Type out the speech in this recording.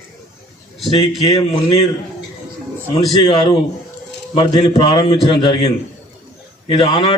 Shri K Munir Munshi గారు మరి దీన్ని ప్రారంభించడం జరిగింది. ఇది ఆనాటి.